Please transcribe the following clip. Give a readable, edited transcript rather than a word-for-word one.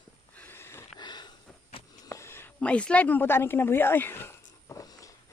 May slide man puta ani kinabuhi ay.